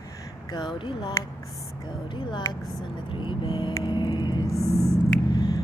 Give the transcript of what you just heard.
Goldilocks, Goldilocks and the Three Bears.